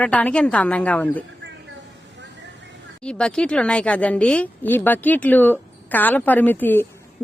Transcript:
చూడటానికి ఎంత అందంగా ఉంది. ఈ బకెట్లు ఉన్నాయి కదండి, ఈ బకెట్లు కాల పరిమితి.